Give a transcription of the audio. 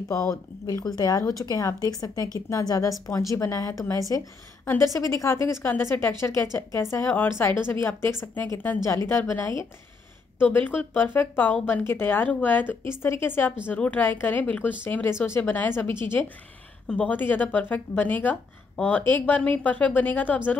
पाव बिल्कुल तैयार हो चुके हैं। आप देख सकते हैं कितना ज़्यादा स्पॉन्जी बना है। तो मैं इसे अंदर से भी दिखाती हूँ कि इसका अंदर से टेक्सचर कैसा है और साइडों से भी आप देख सकते हैं कितना जालीदार बना है ये। तो बिल्कुल परफेक्ट पाव बन के तैयार हुआ है। तो इस तरीके से आप ज़रूर ट्राई करें, बिल्कुल सेम रेशो से बनाएं सभी चीज़ें, बहुत ही ज़्यादा परफेक्ट बनेगा और एक बार में ही परफेक्ट बनेगा। तो आप ज़रूर।